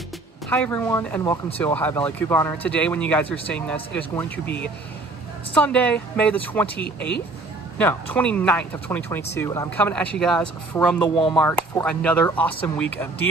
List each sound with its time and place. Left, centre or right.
0.5 s speech: centre
7.0 s speech: left
7.7 s speech: centre